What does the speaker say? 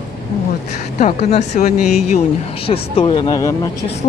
Вот. Так, у нас сегодня июнь, 6, наверное, число.